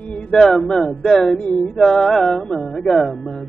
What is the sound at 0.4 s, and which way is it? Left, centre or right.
Speech, centre.